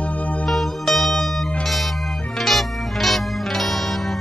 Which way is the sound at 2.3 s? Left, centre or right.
Centre.